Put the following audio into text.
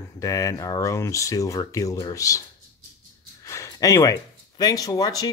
than our own silver guilders. Anyway, thanks for watching.